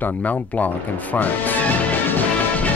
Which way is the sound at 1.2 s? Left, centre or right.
Left.